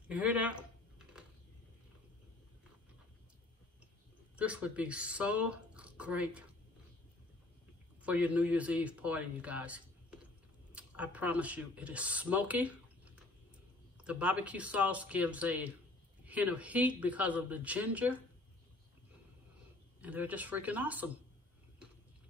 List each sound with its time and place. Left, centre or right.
0.1 s typing: centre
4.4 s speech: centre
8.0 s speech: centre
20.0 s speech: centre